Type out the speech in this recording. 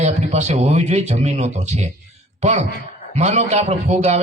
આપણી પાસે હોવી જોઈએ, જમીનો તો છે, પણ માનો કે આપણે ફૂગ આવે.